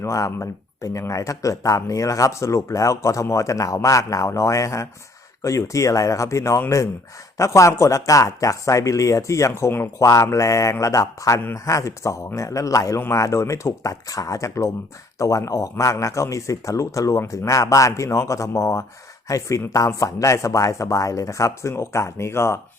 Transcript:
ว่ามันเป็นยังไงถ้าเกิดตามนี้แล้วครับ สรุปแล้วกทมจะหนาวมากหนาวน้อยฮะ ก็อยู่ที่อะไรนะครับพี่น้องหนึ่งถ้าความกดอากาศจากไซบีเรียที่ยังคงความแรงระดับ1,052เนี่ยและไหลลงมาโดยไม่ถูกตัดขาจากลมตะวันออกมากนะก็มีสิทธิ์ทะลุทะลวงถึงหน้าบ้านพี่น้องกทมให้ฟินตามฝันได้สบายๆเลยนะครับ ซึ่งโอกาสนี้ก็